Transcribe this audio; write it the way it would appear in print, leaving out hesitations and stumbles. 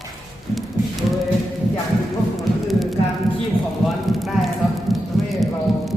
โดยอย่างหนึ่งของมันก็คือการคีบของร้อนได้นะครับทำให้เรา